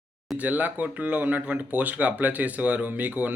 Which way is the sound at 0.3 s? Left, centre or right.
Right.